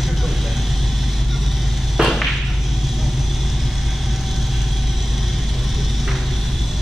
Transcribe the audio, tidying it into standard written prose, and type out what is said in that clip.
(no speech)